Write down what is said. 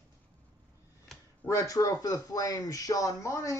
Retro for the Flames, Sean Monahan.